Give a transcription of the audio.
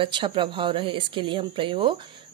अच्छा प्रभाव रहे, इसके लिए हम प्रयोग।